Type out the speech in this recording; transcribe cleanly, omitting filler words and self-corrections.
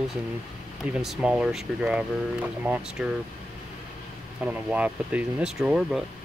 And even smaller screwdrivers, Monster. I don't know why I put these in this drawer, but